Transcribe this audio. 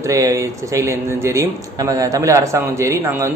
சைடில் இருந்தும் சரி, நம்ம தமிழக அரசாங்கமும் சரி, நாங்கள் வந்து.